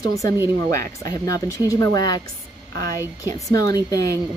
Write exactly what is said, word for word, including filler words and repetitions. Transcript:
Don't send me any more wax. I have not been changing my wax. I can't smell anything.